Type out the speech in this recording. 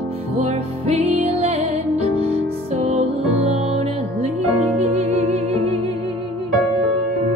For feeling so lonely.